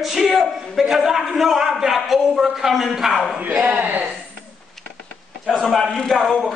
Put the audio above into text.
Cheer because I know I've got overcoming power. Yes. Tell somebody you got overcoming.